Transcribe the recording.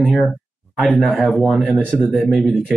here. I did not have one, and they said that that may be the case.